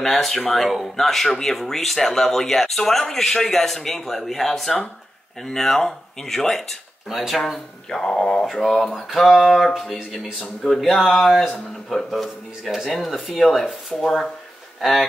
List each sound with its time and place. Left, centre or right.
0.0 s speech: centre
7.9 s speech: centre
8.5 s speech: centre
10.7 s speech: centre